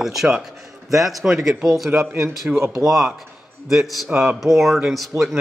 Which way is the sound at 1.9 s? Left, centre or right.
Right.